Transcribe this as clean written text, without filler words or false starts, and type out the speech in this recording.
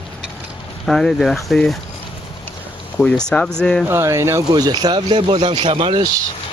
بله، درخت گوجه سبزه. آره، اینا گوجه سبزه، بازم ثمرش.